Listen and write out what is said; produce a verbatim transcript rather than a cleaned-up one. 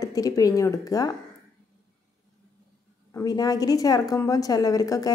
ഇത്തിരി പിഴിഞ്ഞു കൊടുക്കുക. വിനാഗിരി ചേർക്കുമ്പം ചിലവർക്കൊക്കെ.